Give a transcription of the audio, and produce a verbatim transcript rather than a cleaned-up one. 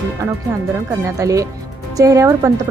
अनोखे आंदोलन करण्यात आले. चेहऱ्यावर पंतप्रधान.